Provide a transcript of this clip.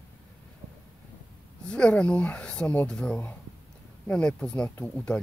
Zvjeranu sam odveo na nepoznatu udaljenost.